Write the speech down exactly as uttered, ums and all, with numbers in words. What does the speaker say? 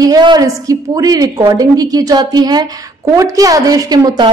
है और इसकी पूरी रिकॉर्डिंग भी की जाती है। कोर्ट के आदेश के मुताबिक।